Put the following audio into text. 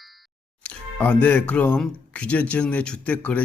네. 그럼 규제 지역 내 주택 거래